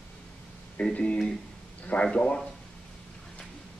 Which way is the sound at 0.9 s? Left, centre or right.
Left.